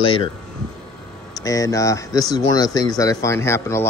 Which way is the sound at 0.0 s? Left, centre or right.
Centre.